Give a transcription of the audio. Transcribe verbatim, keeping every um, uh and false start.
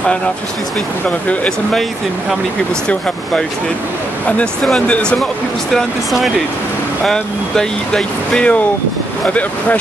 And I've just been speaking to some people. It's amazing how many people still haven't voted, and there's still under, there's a lot of people still undecided. Um, they they feel a bit of pressure.